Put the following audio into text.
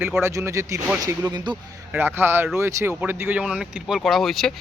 করার জন্য যে তিরপল সেগুলো কিন্তু রাখা রয়েছে। ওপরের দিকে যেমন অনেক তিরপল করা হয়েছে।